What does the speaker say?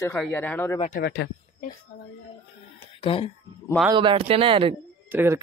खाई जा रहे हैं ना उधर बैठे बैठे। क्या माँ को बैठते ना यार तेरे घर।